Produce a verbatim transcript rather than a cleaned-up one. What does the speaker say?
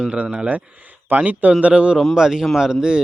ன்றதுனால பனி தொந்தரவு ரொம்ப அதிகமாக இருந்து.